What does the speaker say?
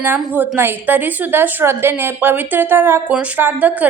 परिणाम होत नाही. तरीसुद्धा श्रद्धेने पवित्रता राखून श्राद्ध.